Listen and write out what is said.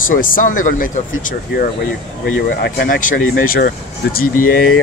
So a sound level meter feature here where I can actually measure the dBA.